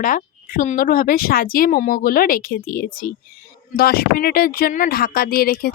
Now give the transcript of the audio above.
সুন্দরভাবে সাজিয়ে মোমোগুলো রেখে দিয়েছি। 10 মিনিটের জন্য ঢাকা দিয়ে রেখেছি।